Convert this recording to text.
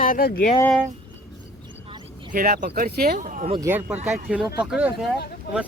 આગળ ઘેર થેલા પકડશે. અમે ઘેર પડતા થેલો પકડ્યો છે. અમે.